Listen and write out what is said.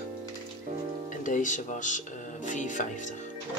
En deze was 4,50.